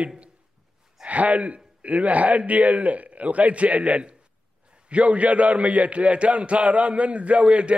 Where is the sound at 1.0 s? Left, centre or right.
Right.